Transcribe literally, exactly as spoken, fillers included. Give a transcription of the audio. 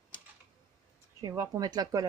Je vais voir pour mettre la colle.